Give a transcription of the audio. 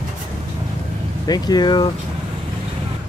Thank you.